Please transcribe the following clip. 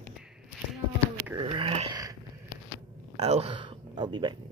I'll be back.